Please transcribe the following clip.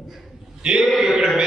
1 एकड़।